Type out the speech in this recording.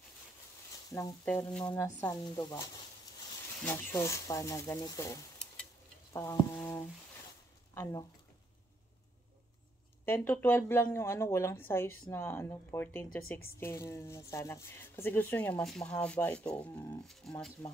Ng terno na sando ba? Na short pa na ganito. Pang ano, 10 to 12 lang yung ano, walang size na ano, 14 to 16 sana. Kasi gusto niya mas mahaba ito, mas mahaba.